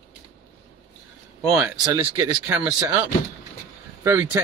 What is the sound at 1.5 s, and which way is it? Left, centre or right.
Speech, centre.